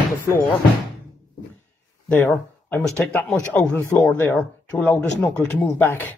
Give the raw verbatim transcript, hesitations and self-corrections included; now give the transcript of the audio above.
the floor there. I must take that much out of the floor there to allow this knuckle to move back.